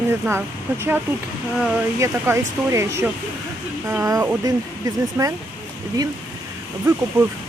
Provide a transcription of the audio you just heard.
Не знаю. Хоча тут є така історія, що один бізнесмен, він викупив.